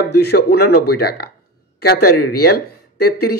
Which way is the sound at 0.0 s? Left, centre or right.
Left.